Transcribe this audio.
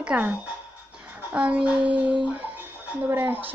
Така. Ами, добре, ще